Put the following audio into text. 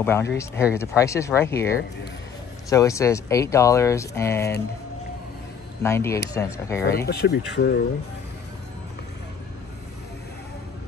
Boundaries. Here, the price is right here. So it says $8.98. Okay, ready? That should be true.